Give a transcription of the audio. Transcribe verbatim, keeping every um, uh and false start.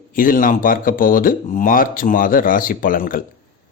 இதில் நாம் பார்க்க போவது மார்ச் மாத ராசி பலன்கள்.